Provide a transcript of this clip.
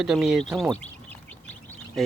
จะมีทั้งหมด